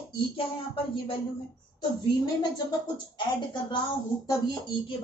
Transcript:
ई क्या है यहाँ पर, ये वैल्यू है। तो v में मैं जब मैं कुछ ऐड कर रहा हूं तब ये ई के।